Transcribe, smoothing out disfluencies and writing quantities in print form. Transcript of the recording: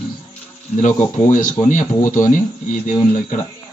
ఇందులో ఒక పువ్వు వేసుకొని ఆ పువ్వుతోని ఈ దేవుని ఇక్కడ.